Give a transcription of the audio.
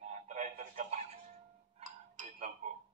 Na driver ka pa. Wait lang po.